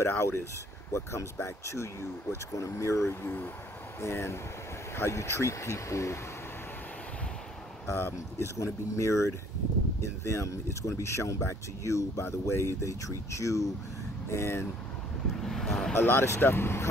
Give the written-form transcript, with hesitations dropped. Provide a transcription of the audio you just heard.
Out is what comes back to you, what's going to mirror you, and how you treat people is going to be mirrored in them. It's going to be shown back to you by the way they treat you. And a lot of stuff